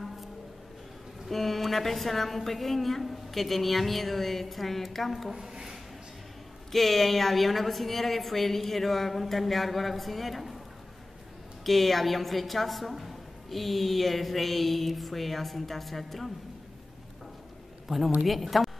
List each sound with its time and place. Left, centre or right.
1.3 s a woman's voice: centre
5.3 s speech: centre
6.7 s a woman's voice: centre
11.6 s a woman's voice: centre
17.8 s a man's voice: centre